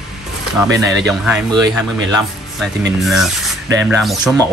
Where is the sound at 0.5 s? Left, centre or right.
Centre.